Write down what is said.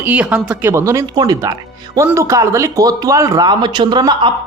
ಈ ಹಂತಕ್ಕೆ ಬಂದು ನಿಂತ್ಕೊಂಡಿದ್ದಾರೆ. ಒಂದು ಕಾಲದಲ್ಲಿ ಕೋತ್ವಾಲ್ ರಾಮಚಂದ್ರನ ಅಪ್ಪ.